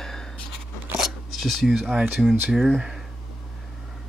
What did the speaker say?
Let's just use iTunes here.